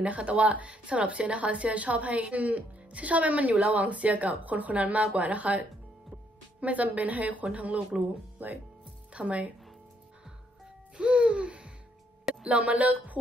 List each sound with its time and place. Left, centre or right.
0.0 s speech: right
11.0 s speech: right